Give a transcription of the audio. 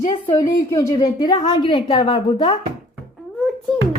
Söyle ilk önce renkleri. Hangi renkler var burada? Bu.